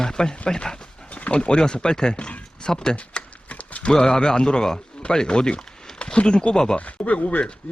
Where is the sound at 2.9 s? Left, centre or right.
Left.